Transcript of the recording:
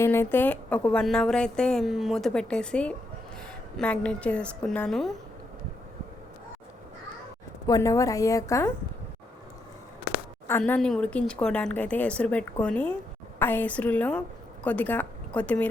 నేనైతే ఒక 1 అవర్ అయితే మూత పెట్టేసి మ్యాగ్నేట్ చేసేసుకున్నాను. 1 అవర్ అయ్యాక అన్నాన్ని ఉడికించుకోవడానికి అయితే ఎసురు పెట్టుకొని ఆ ఎసురులో కొద్దిగా కొత్తిమీర.